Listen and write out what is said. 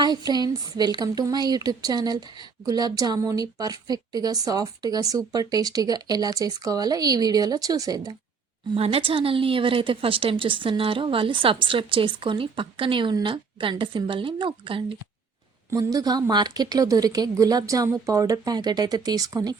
Hi friends, welcome to my YouTube channel. Gulab జాముని పర్ఫెక్ట్గా, సాఫ్ట్గా, super టేస్టీగా ఎలా చేసుకోవాలో ఈ వీడియోలో చూసేద్దాం. మన ఛానల్ని ఎవరైతే ఫస్ట్ టైం చూస్తున్నారో వాళ్ళు సబ్స్క్రైబ్ చేసుకొని పక్కనే ఉన్న గంట సింబల్ని నొక్కండి. ముందుగా మార్కెట్లో దొరికే గులాబ్ జాము పౌడర్ ప్యాకెట్ అయితే తీసుకొని